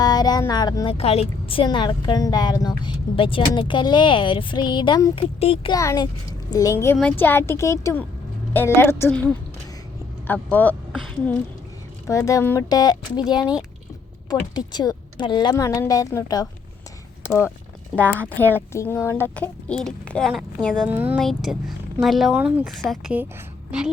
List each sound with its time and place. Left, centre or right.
0.0 s speech: centre
12.0 s speech: centre
20.9 s speech: centre